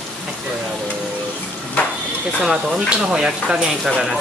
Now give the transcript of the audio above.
はい、これです。で、その後お肉の方焼き加減いかがな。